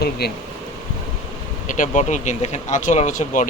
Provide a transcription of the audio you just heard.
Green, এটা bottle green. দেখেন আঁচল আর হচ্ছে বডি।